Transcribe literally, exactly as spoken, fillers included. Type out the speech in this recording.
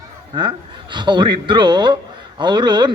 ಅವರಿದ್ದರು ಅವರು.